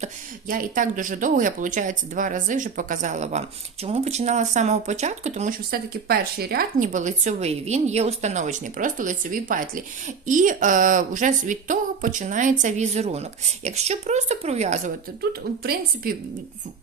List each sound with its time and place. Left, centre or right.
0.0 s speech: right